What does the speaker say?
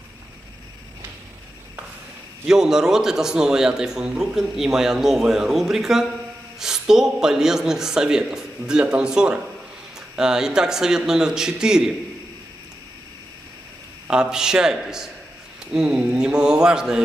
Йоу, народ, это снова я, Тайфун Бруклин, и моя новая рубрика 100 полезных советов для танцора. Итак, совет номер 4. Общайтесь. Немаловажная